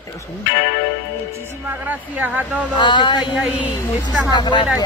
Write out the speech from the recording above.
Muchísimas gracias a todos que estáis ahí. Estas abuelas.